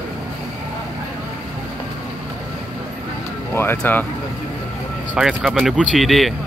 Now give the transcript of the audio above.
Boah, Alter. Das war jetzt gerade mal eine gute Idee.